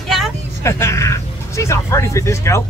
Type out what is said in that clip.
Yeah. She's up for anything, this girl.